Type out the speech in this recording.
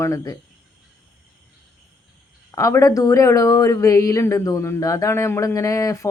ആണിത്. അവിടെ ദൂരെ എവിടെയോ ഒരു വെയിലുണ്ടെന്ന് തോന്നുന്നുണ്ട്. അതാണ് നമ്മളിങ്ങനെ.